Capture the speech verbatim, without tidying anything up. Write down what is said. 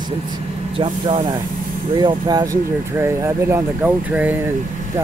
It's jumped on a real passenger train. I've been on the GO train and